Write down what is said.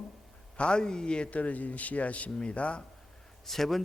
바위 위에 떨어진 씨앗입니다. 세 번째.